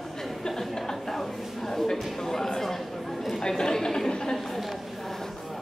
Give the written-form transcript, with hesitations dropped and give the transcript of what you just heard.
That would be perfect for work. I believe.